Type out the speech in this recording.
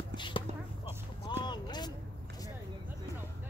Oh, come on, man.